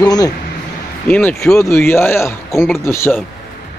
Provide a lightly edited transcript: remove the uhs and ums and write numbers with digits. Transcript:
One. Inače odu jaja kompletno sa.